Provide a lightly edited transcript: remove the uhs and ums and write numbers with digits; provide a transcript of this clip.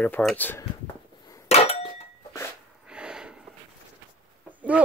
Parts.